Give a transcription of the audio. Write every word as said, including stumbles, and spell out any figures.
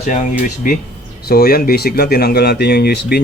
Siyang U S B. So yan, basic lang, tinanggal natin yung U S B.